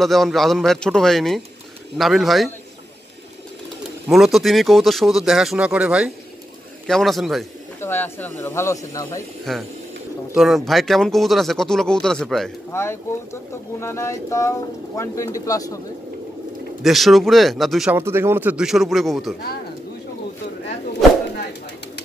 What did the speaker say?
দেওয়ান রাজন ভাইয়ের ছোট ভাই ইনি নাবিল ভাই, মূলত তিনি কবুতর সবুতর দেখাশোনা করে। ভাই কেমন আছেন ভাই? এই তো ভাই আছি আলহামদুলিল্লাহ, ভালো আছেন না ভাই? হ্যাঁ। তো ভাই কেমন কবুতর আছে, কতগুলো কবুতর আছে প্রায়? ভাই কবুতর তো গুণা নাই, তাও 120 প্লাস হবে। 150-র উপরে না 200? আমার তো দেখে মনে হচ্ছে 200-র উপরে কবুতর। না না 200 কবুতর, এত কবুতর নাই ভাই।